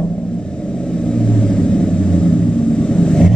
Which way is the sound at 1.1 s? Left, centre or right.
Centre.